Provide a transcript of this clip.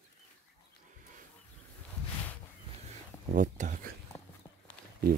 Вот так. И